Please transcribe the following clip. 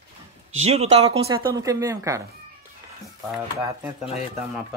Gildo tava consertando o que mesmo, cara? Eu tava tentando ajeitar uma.